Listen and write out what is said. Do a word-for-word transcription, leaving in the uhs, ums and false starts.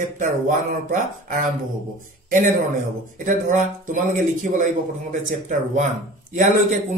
Chapter ওৱানৰ পৰা আৰম্ভ হ'ব, এনেধৰণে হ'ব। এতিয়া ধৰা তোমালোকে লিখিব লাগিব প্ৰথমতে চেপ্টাৰ ওৱান, ইয়ালৈকে।